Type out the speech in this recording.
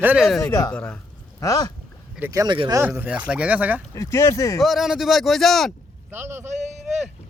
রে রে, কি করা? হ্যাঁ। এটা কেমনে করবো? এটা তো ফ্যাস লাগিয়ে গেছে গা। কে আছে? ও রানাদি ভাই, কই যান? জাল আছে রে।